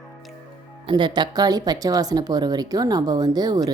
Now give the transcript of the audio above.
அந்த தக்காளி பச்சை வாசனை போகிற வரைக்கும் நம்ம வந்து ஒரு